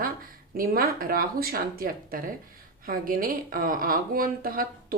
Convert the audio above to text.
ನಿಮ್ಮ ರಾಹು ಶಾಂತಿ ಆಗ್ತಾರೆ. ಹಾಗೆಯೇ ಆಗುವಂತಹ.